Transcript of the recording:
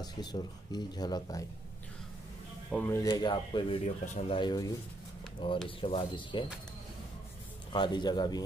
की सुर्खी झलक आई। उम्मीद है कि आपको ये वीडियो पसंद आई होगी। और इसके बाद इसके खाली जगह भी।